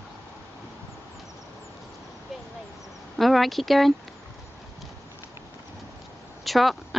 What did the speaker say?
All right, keep going. Trot.